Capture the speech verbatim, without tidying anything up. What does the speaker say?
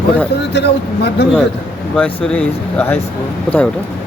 কোথায়? থেকে মাধ্যমিক। কোথায়? Baishwari high school. কোথায় ওটা?